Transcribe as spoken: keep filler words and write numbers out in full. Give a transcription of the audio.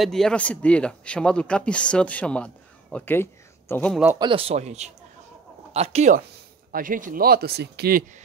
De erva cidreira, chamado capim santo chamado, ok? Então vamos lá, olha só, gente. Aqui, ó, a gente nota-se que